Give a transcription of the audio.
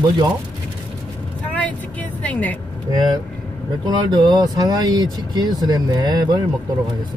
뭐죠? 상하이 치킨 스낵. 예, 맥도날드 상하이 치킨 스낵랩을 먹도록 하겠습니다.